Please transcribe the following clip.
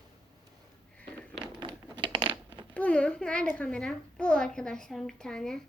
Bunu nerede kamera? Bu arkadaşlar bir tane.